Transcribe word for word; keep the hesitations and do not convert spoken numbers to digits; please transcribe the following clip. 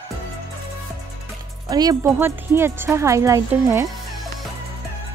और ये बहुत ही अच्छा हाइलाइटर है।